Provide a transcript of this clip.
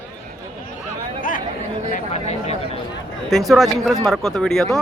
Thanks for watching friends. మరొక కొత్త వీడియోతో.